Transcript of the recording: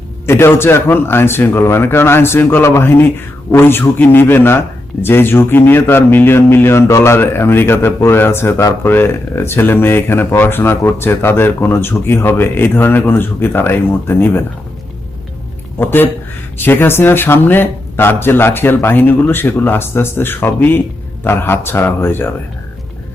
এটা হচ্ছে এখন আইন শৃঙ্খলা বাহিনী, কারণ আইন শৃঙ্খলা বাহিনী ওই ঝুঁকি নিবে না যে ঝুঁকি নিয়ে তার million million dollar আমেরিকাতে পড়ে আছে, তারপরে ছেলে মেয়ে এখানে পড়াশোনা করছে, তাদের কোনো ঝুঁকি হবে, এই ধরনের কোনো ঝুঁকি তারা এই মুহূর্তে নিবে না। অতএব শেখ হাসিনার সামনে তার যে লাঠিয়াল বাহিনীগুলো, সেগুলো আস্তে আস্তে সবই তার হাতছাড়া হয়ে যাবে।